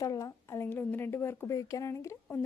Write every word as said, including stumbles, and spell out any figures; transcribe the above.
അല്ലെങ്കിൽ ഒന്ന് രണ്ട് പേർക്ക് ഉപയോഗിക്കാനാണെങ്കിൽ ഒന്ന്.